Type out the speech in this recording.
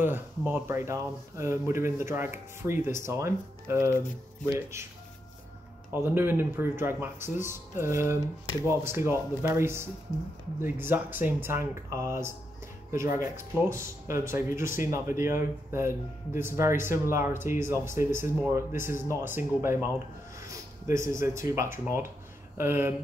Mod breakdown. We're doing the Drag 3 this time, which are the new and improved Drag Maxes. They've obviously got the exact same tank as the DragX Plus. So if you've just seen that video, then there's very similarities. Obviously, this is not a single bay mod. This is a two battery mod.